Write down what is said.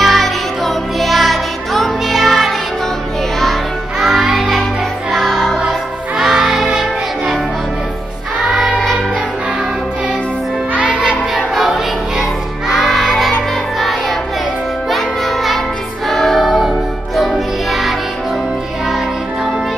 Dum-di-adi, dum-di-adi, dum-di-adi. I like the flowers, I like the daffodils, I like the mountains, I like the rolling hills, I like the fireplace when the night is low. Dum-di-adi, dum-di-adi, dum.